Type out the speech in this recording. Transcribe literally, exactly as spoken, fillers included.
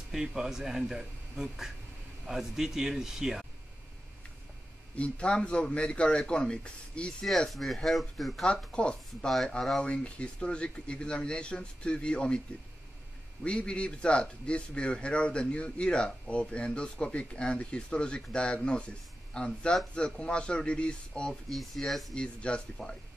Papers and book as detailed here. In terms of medical economics, E C S will help to cut costs by allowing histologic examinations to be omitted. We believe that this will herald a new era of endoscopic and histologic diagnosis, and that the commercial release of E C S is justified.